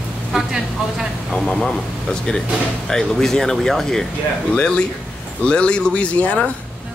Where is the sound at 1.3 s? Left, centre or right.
Centre.